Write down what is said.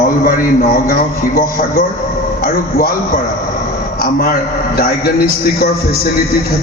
নলবাৰী, নগাঁও, শিৱসাগৰ আৰু গোৱালপাৰাত আমাৰ ডায়েগনষ্টিকৰ ফেচিলিটি।